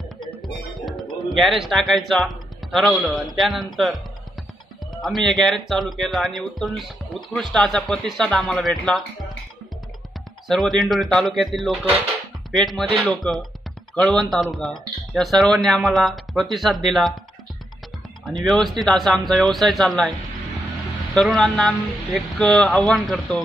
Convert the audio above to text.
Garage टाकायचा ठरवलं आणि त्यानंतर आम्ही हे गॅरेज चालू केलं आणि उत्कृष्ट असा प्रतिसाद आम्हाला भेटला. सर्व दिंडोरी तालुक्यातील लोक, पेठमधील लोक, कळवण तालुका या सर्वांनी आम्हाला प्रतिसाद दिला आणि व्यवस्थित असा आमचा व्यवसाय चालला आहे. तरुणांना आम्ही एक आव्हान करतो.